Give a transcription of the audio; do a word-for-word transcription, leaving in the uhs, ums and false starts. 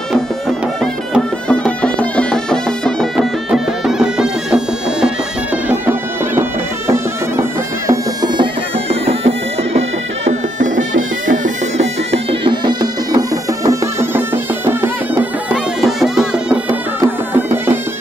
(no speech)